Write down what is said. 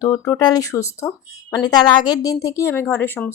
তো টোটালি সুস্থ। মানে তার আগের দিন থেকেই আমি ঘরের সমস্ত।